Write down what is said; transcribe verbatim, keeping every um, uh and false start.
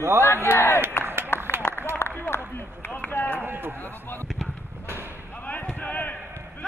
Dobrze!